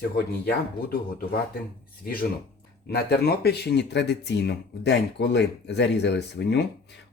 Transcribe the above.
Сьогодні я буду готувати свіжину. На Тернопільщині традиційно в день, коли зарізали свиню,